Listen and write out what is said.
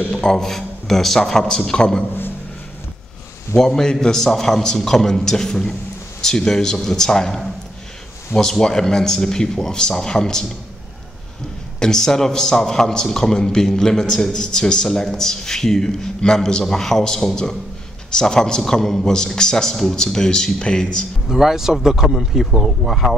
Of the Southampton Common. What made the Southampton Common different to those of the time was what it meant to the people of Southampton. Instead of Southampton Common being limited to a select few members of a householder, Southampton Common was accessible to those who paid. The rights of the common people were, however,